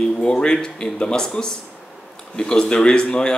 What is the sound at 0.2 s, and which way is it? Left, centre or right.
Speech, centre.